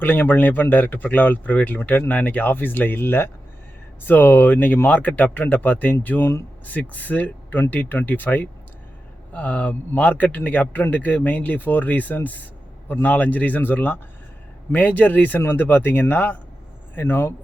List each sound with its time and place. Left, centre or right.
0.0 s speech: left
6.7 s speech: left